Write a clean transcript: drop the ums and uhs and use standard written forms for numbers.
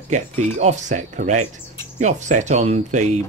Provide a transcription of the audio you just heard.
Get the offset correct. The offset on the